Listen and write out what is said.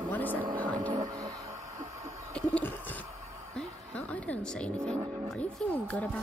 What is that behind you? I didn't say anything. Are you feeling good about